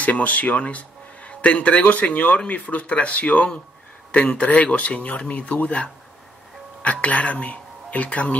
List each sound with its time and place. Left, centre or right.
0.0 s speech: left